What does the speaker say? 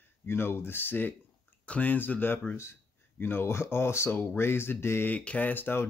you know, the sick, cleanse the lepers, you know, also raise the dead, cast out